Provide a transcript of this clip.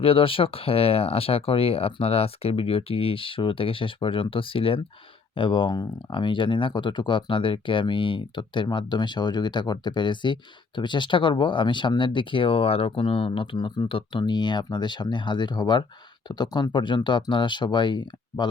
প্রিয় দর্শক, আশা করি আপনারা আজকের ভিডিওটি শুরু থেকে শেষ পর্যন্ত ছিলেন এবং আমি জানি না কতটুকু আপনাদেরকে আমি তথ্যের মাধ্যমে সহযোগিতা করতে পেরেছি। তবে চেষ্টা করব আমি সামনের দিকেও আরও কোনো নতুন নতুন তথ্য নিয়ে আপনাদের সামনে হাজির হবার। ততক্ষণ পর্যন্ত আপনারা সবাই ভালো।